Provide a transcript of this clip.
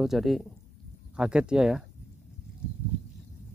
Jadi kaget dia ya.